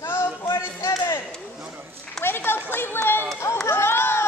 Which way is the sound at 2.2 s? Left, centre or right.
Left.